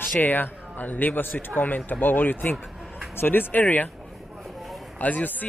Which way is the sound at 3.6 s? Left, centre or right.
Left.